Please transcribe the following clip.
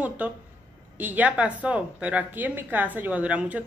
Y ya pasó, pero aquí en mi casa yo voy a durar mucho.